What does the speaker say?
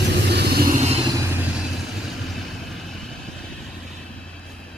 (no speech)